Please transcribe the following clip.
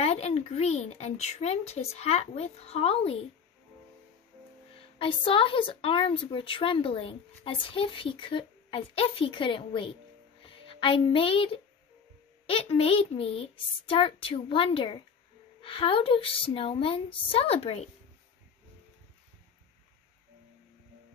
And green and trimmed his hat with holly. I saw his arms were trembling as if he couldn't wait. It made me start to wonder, how do snowmen celebrate?